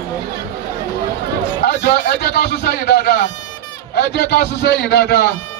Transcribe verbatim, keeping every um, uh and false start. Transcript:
Ẹ jọ̀ọ́, ẹ jẹ́ ká sún sẹ́yìn dáadáa. Ẹ jẹ́ ká sún sẹ́yìn dáadáa.